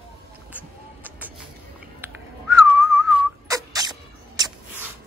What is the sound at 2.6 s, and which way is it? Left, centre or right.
Whistling, centre.